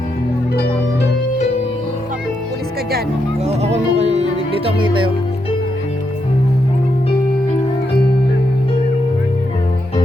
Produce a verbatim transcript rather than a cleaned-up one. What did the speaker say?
Pulis ka dyan. Ako mo kayo, dito ako tayo.